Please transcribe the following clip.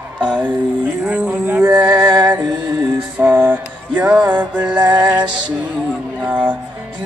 Are you ready for your blessing? Are you